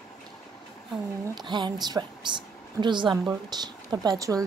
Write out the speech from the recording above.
Hand straps resembled perpetual.